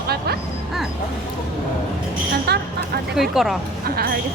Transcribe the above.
갈 거야? 응. 난 따로, 아, 내가? 그니까라. 아, 알겠어.